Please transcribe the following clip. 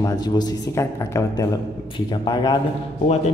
De vocês sem que aquela tela fique apagada ou até